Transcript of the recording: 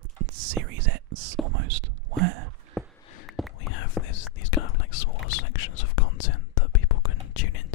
series almost, where we have these kind of like smaller sections of content that people can tune into.